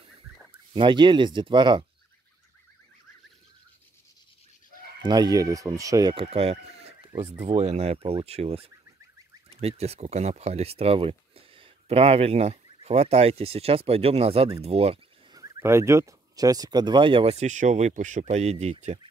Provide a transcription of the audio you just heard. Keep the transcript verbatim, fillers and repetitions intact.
Наелись, детвора. Наелись. Вон шея какая сдвоенная получилась. Видите, сколько напхались травы. Правильно. Хватайте. Сейчас пойдем назад в двор. Пройдет часика два, я вас еще выпущу, поедите.